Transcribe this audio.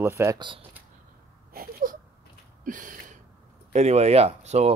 Effects. Anyway, yeah, so.